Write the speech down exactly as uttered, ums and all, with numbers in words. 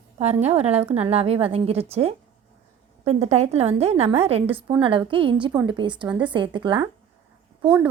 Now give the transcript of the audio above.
பாருங்கள், ஓரளவுக்கு நல்லாவே வதங்கிருச்சு. இப்போ இந்த டயத்தில் வந்து நம்ம ரெண்டு ஸ்பூன் அளவுக்கு இஞ்சி பூண்டு பேஸ்ட் வந்து சேர்த்துக்கலாம். பூண்டு.